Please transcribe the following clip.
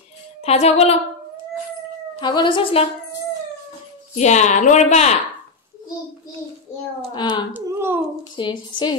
ꯊꯥꯖ ꯍꯧꯒꯠꯂꯣ꯫ ꯍꯧꯒꯠꯂꯣ, ꯆꯠꯁꯤ ꯂꯥꯎ꯫ ꯌꯥ, ꯂꯣꯏꯔꯕ? ꯁꯤ, ꯁꯤ꯫